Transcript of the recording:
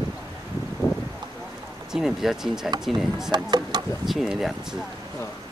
今年比较精彩，今年3只，去年2只。